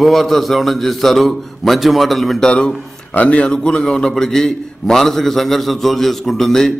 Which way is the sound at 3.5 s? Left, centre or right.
Centre.